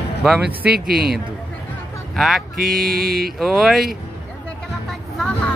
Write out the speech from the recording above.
Vamos seguindo. Aqui, oi. Eu sei que ela tá desolada.